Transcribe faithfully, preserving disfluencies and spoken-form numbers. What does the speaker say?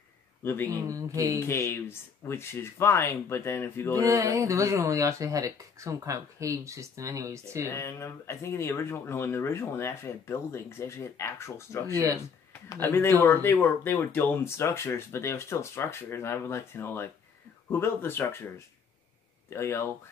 living in, Mm, in caves. caves, which is fine. But then if you go to Yeah, I think the original one, they also had a, some kind of cave system anyways, too. And um, I think in the original, no, in the original one, they actually had buildings. They actually had actual structures. Yeah. I mean, they were they were they were domed structures, but they were still structures. And I would like to know, like, who built the structures? You know,